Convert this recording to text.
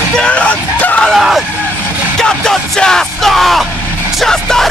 Ти Ка то чесно! Чесна.